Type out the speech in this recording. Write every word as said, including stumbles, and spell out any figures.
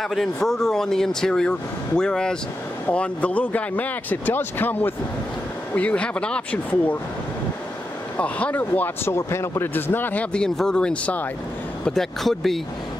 Have an inverter on the interior, whereas on the LilGuy Max, it does come with, you have an option for a hundred watt solar panel, but it does not have the inverter inside. But that could be